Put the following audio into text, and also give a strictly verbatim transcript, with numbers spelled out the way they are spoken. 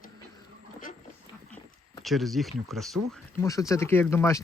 Через їхню красу, тому що це таке як домашнє.